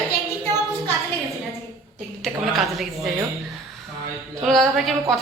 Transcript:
টেকনিকটা আমার কিছু কাজে লেগেছে আজকে। টেকনিকটা কেমন কাজে লেগেছে। যাই হোক, তোমার দাদাভাইকে আমি কথা।